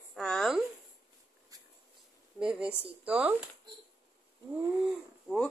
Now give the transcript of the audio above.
Bebecito.